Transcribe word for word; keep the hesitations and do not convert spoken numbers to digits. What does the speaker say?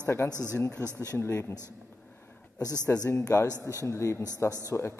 Der ganze Sinn christlichen Lebens. Es ist der Sinn geistlichen Lebens, das zu erkennen.